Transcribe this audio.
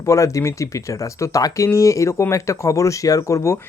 Footballer Dmitry Petratos. তো তাকে নিয়ে এরকম একটা খবরও শেয়ার করব।